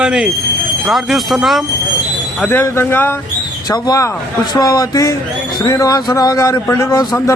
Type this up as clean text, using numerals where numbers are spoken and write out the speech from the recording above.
అని ప్రార్థిస్తున్నాం. అదేవిధంగా చవ్వా పుష్పావతి శ్రీనివాసరావు గారి పెళ్లి రోజు సందర్భంగా.